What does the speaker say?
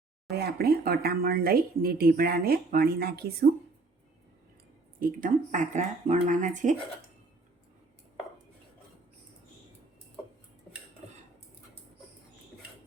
હવે આપણે અટામણ લઈને ઢેબરાને વણી નાખીશું. એકદમ પાતળા વણવાના છે.